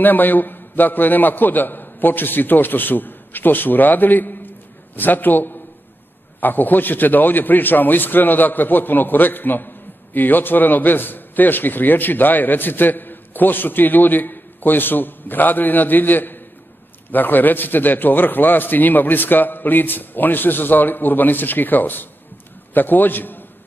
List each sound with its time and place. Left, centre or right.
0.0 s a man's voice: left